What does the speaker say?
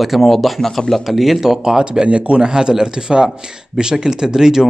كما وضحنا قبل قليل، توقعات بأن يكون هذا الارتفاع بشكل تدريجي.